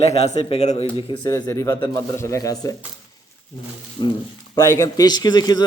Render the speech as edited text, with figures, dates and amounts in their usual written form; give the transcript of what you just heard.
লেখা আছে প্যাকেটে, ওই যে রিফাতের মাদ্রাসা লেখা আছে। প্রায় এখানে 23 কেজি খেজুর।